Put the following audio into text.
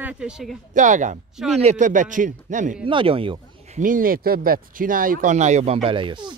Lehetőséget. Drágám, minél többet csináljuk, nem, nagyon jó. Minél többet csináljuk, annál jobban belejössz.